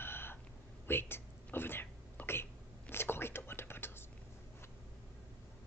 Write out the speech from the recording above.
Wait, over there. Okay, let's go get the water bottles.